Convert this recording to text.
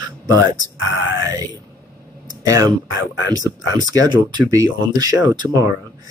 But I'm scheduled to be on the show tomorrow.